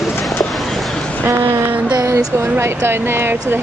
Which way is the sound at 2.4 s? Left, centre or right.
Right.